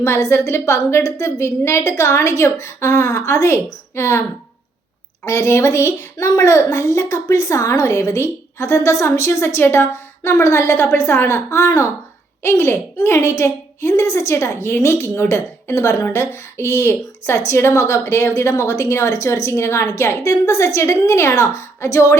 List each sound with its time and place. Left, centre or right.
0.0 s a woman's voice: left
5.2 s a woman's voice: left